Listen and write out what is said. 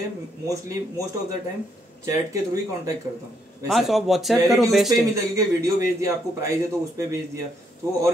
Mostly most of the time chat के through ही contact करता हूँ। हाँ, तो आप व्हाट्सएप करो, बेस्ट है। मिलता है, क्योंकि वीडियो भेज दिया आपको, प्राइस है तो उस पर भेज दिया तो और।